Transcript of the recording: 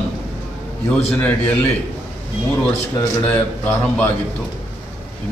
ಯೋಜನೆ ಅಡಿಯಲ್ಲಿ 3 ವರ್ಷ ಕೆಳಗಡೆ ಪ್ರಾರಂಭ ಆಗಿತ್ತು.